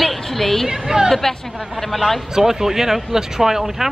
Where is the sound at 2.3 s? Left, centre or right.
Centre.